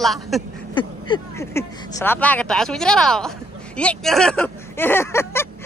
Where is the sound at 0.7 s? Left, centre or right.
Centre.